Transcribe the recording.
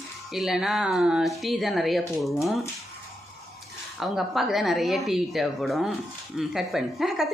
இல்லைன்னா டீ தான் நிறைய போடுவோம். அவங்க அப்பாவுக்கு தான் நிறைய டீ தேவைப்படும். கட் பண்ணு. கத்தி.